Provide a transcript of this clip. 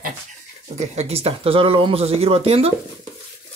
Ok, aquí está. Entonces ahora lo vamos a seguir batiendo.